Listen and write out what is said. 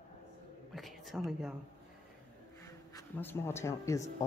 I keep telling y'all, my small town is